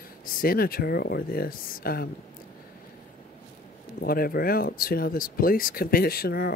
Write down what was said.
senator or this whatever else, you know, this police commissioner.